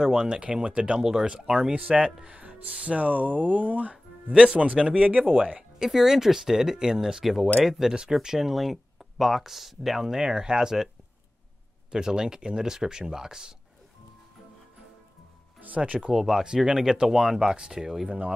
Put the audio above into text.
One that came with the Dumbledore's Army set. So this one's going to be a giveaway. If you're interested in this giveaway, the description link box down there has it. There's a link in the description box. Such a cool box. You're going to get the wand box too, even though I